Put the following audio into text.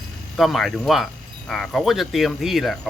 ก็หมายถึงว่าเขาก็จะเตรียมที่แหละ